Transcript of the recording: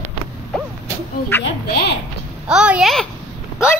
Oh yeah, bet. Oh yeah. Go.